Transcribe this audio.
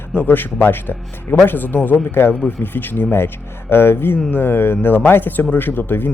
Ну, коротше, побачите. Як бачите, з одного зомбіка я вибив міфічний меч. Він не ламається в цьому режимі, тобто він.